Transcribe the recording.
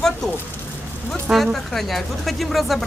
Вот стоят, охраняют. Вот хотим разобраться.